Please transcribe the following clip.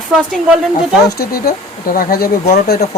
Frosting golden যেটা? Frosted এটা রাখা যাবে বড়টা এটা।